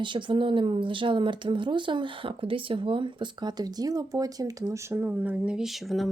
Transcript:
Щоб воно не лежало мертвим грузом, а кудись його пускати в діло потім, тому що, ну, навіщо воно